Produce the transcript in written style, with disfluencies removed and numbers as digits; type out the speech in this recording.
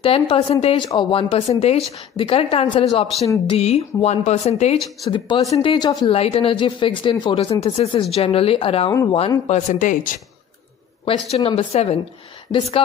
10% or 1%. The correct answer is option D, 1%. So the percentage of light energy fixed in photosynthesis is generally around 1%. Question number 7. Discover